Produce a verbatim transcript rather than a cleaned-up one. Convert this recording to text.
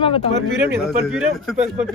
मैं बताऊंगी। परफ्यूम नहीं था, परफ्यूम।